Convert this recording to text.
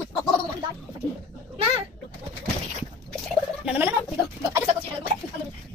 Ma. No, no, no, no, no. Go, go. I just.